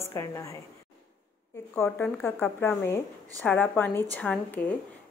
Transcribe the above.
करना है। एक कॉटन का कपड़ा में सारा पानी छान के।